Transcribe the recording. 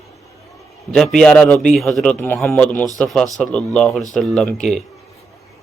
যা পিয়ারা নবী হজরত মোহাম্মদ মুস্তাফা সাল্লাল্লাহু সাল্লামকে।